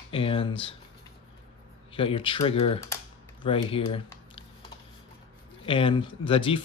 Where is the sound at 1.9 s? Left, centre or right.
Centre.